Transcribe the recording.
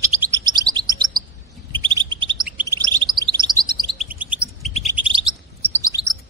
(no speech)